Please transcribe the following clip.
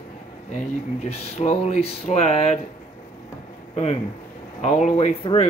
And you can just slowly slide, boom, all the way through.